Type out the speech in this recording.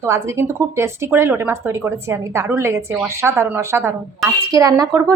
তো আজকে কিন্তু খুব টেস্টি করে লোটে মাছ তৈরি করেছি আমি, দারুণ লেগেছে, অসাধারণ অসাধারণ। আজকে রান্না করব।